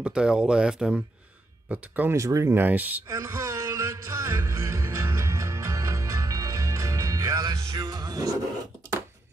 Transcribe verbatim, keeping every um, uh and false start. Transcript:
But they all have them. But the cone is really nice. And hold her tightly. Yeah, that sure.